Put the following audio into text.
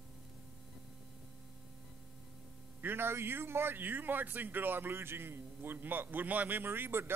You know, you might think that I'm losing with my memory, but